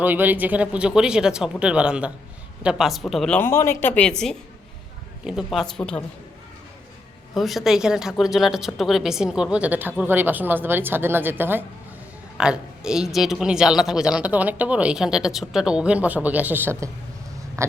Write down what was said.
ওই বাড়ির যেখানে পুজো করি সেটা 6 ফুটের বারান্দা, এটা 5 ফুট হবে। লম্বা অনেকটা পেয়েছি, কিন্তু 5 ফুট হবে। ভবিষ্যতে এইখানে ঠাকুরের জন্য একটা ছোট্ট করে বেসিন করবো, যাতে ঠাকুর ঘরেই বাসন মাজতে পারি, ছাদে না যেতে হয়। আর এই যেটুকুনি জানলা থাকবে, জানলাটা তো অনেকটা বড়, এইখানটা একটা ছোট্ট একটা ওভেন বসাবো গ্যাসের সাথে। আর